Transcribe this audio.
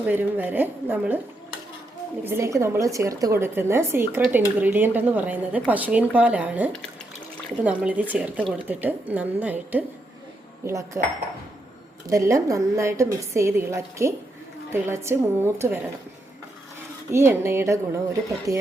വരും വരെ നമ്മൾ ഇതിലേക്ക് നമ്മൾ ചേർത്ത് കൊടുക്കുന്ന സീക്രട്ട് ഇൻഗ്രീഡിയന്റ് എന്ന് പറയുന്നത് പശുവിൻ പാലാണ്. ഇത് നമ്മളിത് ചേർത്ത് കൊടുത്തിട്ട് നന്നായിട്ട് ഇളക്കുക. ഇതെല്ലാം നന്നായിട്ട് മിക്സ് ചെയ്ത് ഇളക്കി തിളച്ച് മൂത്ത് വരണം. ഈ എണ്ണയുടെ ഗുണം ഒരു പ്രത്യേക.